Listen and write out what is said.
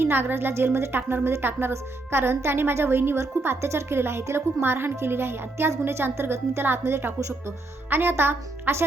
नागराजला जेलमध्ये टाकणार म्हणजे टाकणारच, कारण त्याने माझ्या वहिनीवर खूप अत्याचार केलेला आहे, तिला खूप मारहाण केलेली आहे आणि त्याच गुन्ह्याच्या अंतर्गत मी त्याला आतमध्ये टाकू शकतो. आणि आता अशा.